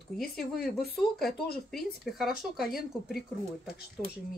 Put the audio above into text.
Если вы высокая, тоже, в принципе, хорошо коленку прикроет. Так что тоже.